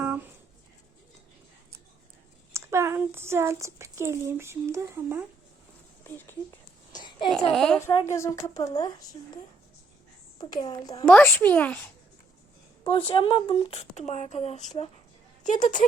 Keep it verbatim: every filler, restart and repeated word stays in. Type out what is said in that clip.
Ben düzeltip geleyim şimdi hemen. Bir, iki, üç. Evet Ve- arkadaşlar, gözüm kapalı şimdi. Bu geldi. Boş bir yer. Boş ama bunu tuttum arkadaşlar. Ya da tek.